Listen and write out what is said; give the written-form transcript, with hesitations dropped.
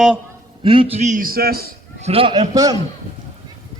Utvises fra FN.